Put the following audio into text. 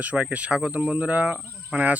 সবাইকে স্বাগতম বন্ধুরা। মানে আজ।